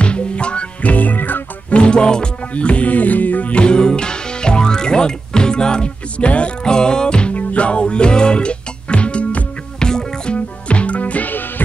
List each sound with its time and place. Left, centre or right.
0.0 s music: left
0.9 s music: left
1.7 s music: left
2.5 s music: left
3.5 s music: left
6.6 s music: centre
9.8 s music: centre
10.3 s music: left